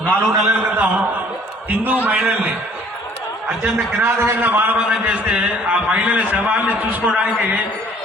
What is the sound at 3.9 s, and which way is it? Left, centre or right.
A man's voice, right.